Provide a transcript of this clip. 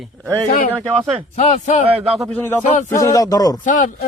এই এখানে কেউ আছে? স্যার স্যার এই, যাও তো পিছনে যাও তো, পিছনে যাও, ধরো। স্যার।